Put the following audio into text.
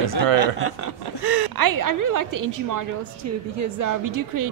Right. I really like the NgModules too, because we do create